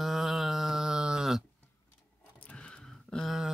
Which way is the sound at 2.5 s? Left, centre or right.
Centre.